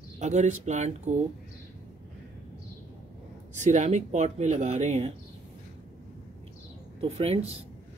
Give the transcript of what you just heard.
अगर इस प्लांट को सिरेमिक पॉट में लगा रहे हैं तो फ्रेंड्स,